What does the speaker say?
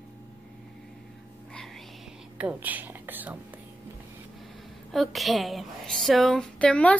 Let me go check something. Okay, so there must